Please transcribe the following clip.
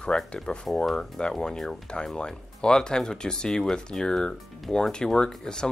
Correct it before that 1 year timeline. A lot of times what you see with your warranty work is some